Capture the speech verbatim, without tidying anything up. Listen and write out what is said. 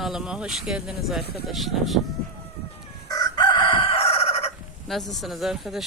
Kanalıma hoş geldiniz arkadaşlar. Nasılsınız arkadaşlar?